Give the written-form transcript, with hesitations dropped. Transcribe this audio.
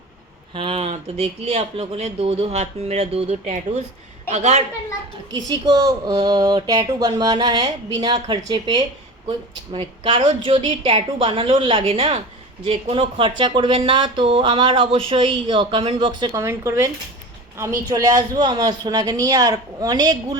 हाँ, तो देख लिया आप लोगों ने, दो दो हाथ में मेरा दो दो टैटूज। अगर किसी को टैटू बनवाना है बिना खर्चे पे, कोई মানে কারোর যদি ট্যাটু বানানোর লাগে না, যে কোনো খরচা করবেন না, তো আমার অবশ্যই কমেন্ট বক্সে কমেন্ট করবেন, আমি চলে আসবো আমার সোনাকে নিয়ে। আর অনেকগুলো।